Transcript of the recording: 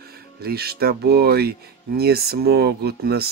Лишь тобой не смогут.